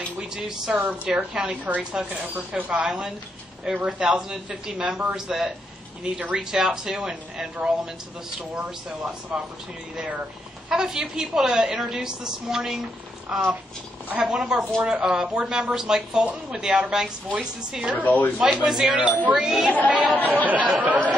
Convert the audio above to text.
We do serve Dare County, Currituck, and Ocracoke Island. Over 1,050 members that you need to reach out to and draw them into the store, so lots of opportunity there. Have a few people to introduce this morning. I have one of our board members, Mike Fulton, with the Outer Banks Voice, is here. Mike was the only brave male board member.